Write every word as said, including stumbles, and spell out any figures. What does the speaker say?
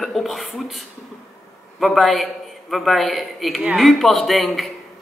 Opgevoed. Waarbij, waarbij ik Ja. nu pas denk.